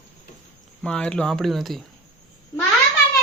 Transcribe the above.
માં એટલું સાંભળ્યું નથી. માં.